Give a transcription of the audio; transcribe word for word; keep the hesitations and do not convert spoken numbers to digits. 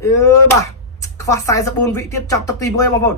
អើបាទខ្វះសែសិបបួនវិទៀតចប់ទឹកទីមួយបងប្អូន។